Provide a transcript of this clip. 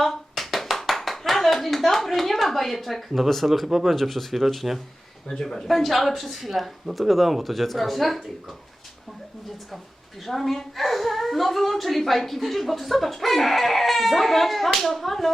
Halo, dzień dobry, nie ma bajeczek. Na weselu chyba będzie przez chwilę, czy nie? Będzie, będzie. Będzie, ale przez chwilę. No to wiadomo, bo to dziecko. Proszę. Tylko. O, dziecko w piżamie. No wyłączyli bajki, widzisz, bo ty zobacz, pani. Zobacz, halo, halo.